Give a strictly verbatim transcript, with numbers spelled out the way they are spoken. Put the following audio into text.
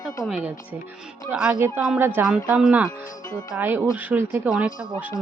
কমে গেছে। তো আগে তো আমরা জানতাম না, তো তাই ওর শরীর থেকে অনেকটা পশম।